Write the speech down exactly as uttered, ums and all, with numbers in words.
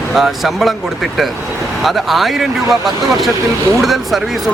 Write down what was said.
ആ, ശമ്പളം കൊടുത്തിട്ട് അത് ആയിരം രൂപ പത്ത് വർഷത്തിൽ കൂടുതൽ സർവീസ്.